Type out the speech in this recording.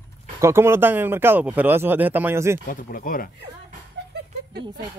¿Cómo lo dan en el mercado? Pues, pero esos de ese tamaño así. 4 por la cobra. 16.